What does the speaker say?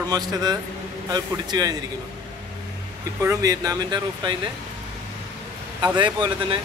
Almost ഇത് അത് കുടിച്ചു കഴിഞ്ഞിരിക്കുന്നു. ഇപ്പോഴും വിയറ്റ്നാമിന്റെ റൂഫ് ടൈല് അതേപോലെ തന്നെ.